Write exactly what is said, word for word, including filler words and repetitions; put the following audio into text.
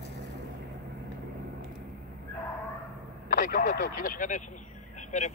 Esse aqui é um que eu tô aqui, chegando nesse. Espera.